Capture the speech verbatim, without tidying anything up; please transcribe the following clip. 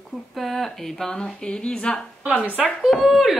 Coupe. Et ben non, Elisa. Oh mais ça coule.